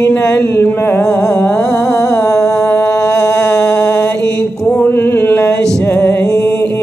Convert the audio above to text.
الماء كل شيء.